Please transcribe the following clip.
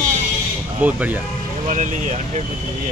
बहुत बढ़िया। ये वाला लीजिए, 100 में दीजिए।